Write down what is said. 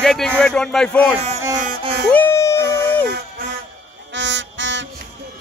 Getting wet on my phone. Woo!